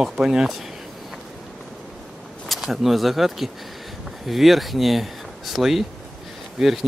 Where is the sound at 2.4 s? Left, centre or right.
Centre.